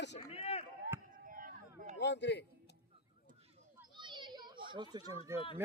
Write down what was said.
О, Андрей. Что с этим делать?